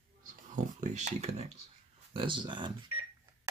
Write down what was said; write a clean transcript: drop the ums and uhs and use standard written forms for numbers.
Hopefully she connects. This is on.